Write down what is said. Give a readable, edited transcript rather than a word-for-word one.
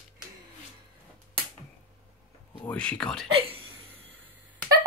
Oh, she got it.